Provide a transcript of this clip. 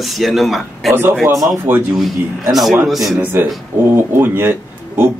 No ma. Ɔsɔfo, amanfoɔ gye wo di, ɛna one thing ne sɛ wonyɛ.